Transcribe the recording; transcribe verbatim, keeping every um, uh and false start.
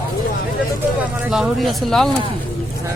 লাহোরি আছে লাল নাকি?